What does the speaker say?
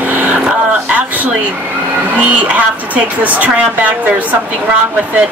Actually, we have to take this tram back. There's something wrong with it.